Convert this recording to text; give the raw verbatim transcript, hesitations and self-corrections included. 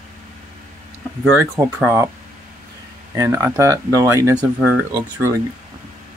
Very cool prop. And I thought the lightness of her looks really